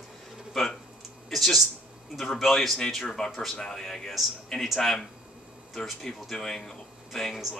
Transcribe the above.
But it's just the rebellious nature of my personality, I guess. Anytime there's people doing things.